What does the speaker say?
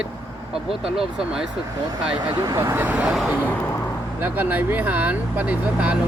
พระพุทธรูปสมัยสุโขทัยอายุกว่า700 ปี แล้วก็ในวิหารประดิษฐานหลวง